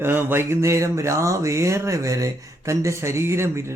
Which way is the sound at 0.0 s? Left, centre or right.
Right.